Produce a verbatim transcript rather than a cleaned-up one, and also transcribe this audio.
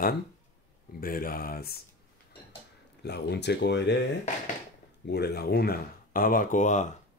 Han, beraz, laguntzeko ere, gure laguna, abakoa.